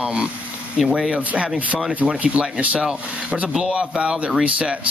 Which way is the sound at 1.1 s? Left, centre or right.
Right.